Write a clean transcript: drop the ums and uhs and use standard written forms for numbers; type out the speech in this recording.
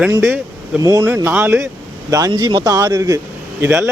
2, இந்த 3, 4, இந்த 5, மொத்தம் 6 இருக்குது. இதெல்லாம்.